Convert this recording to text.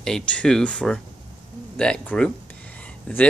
A2 for that group.